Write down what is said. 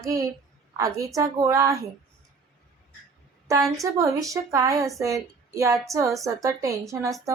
आगीचा गोळा आहे. त्यांचं भविष्य काय असेल याचं सतत टेन्शन असतं.